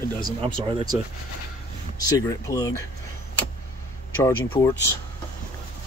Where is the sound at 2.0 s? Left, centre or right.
Centre.